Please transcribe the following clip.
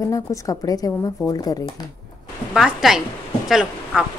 ना कुछ कपड़े थे वो मैं फोल्ड कर रही थी। बाथ टाइम, चलो आओ।